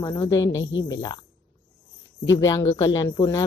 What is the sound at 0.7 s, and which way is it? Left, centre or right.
Mantra, left.